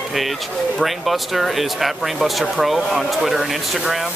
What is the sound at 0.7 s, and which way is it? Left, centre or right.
Speech, centre.